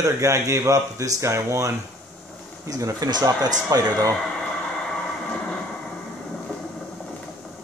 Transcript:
Other guy gave up, this guy won. He's going to finish off that spider though.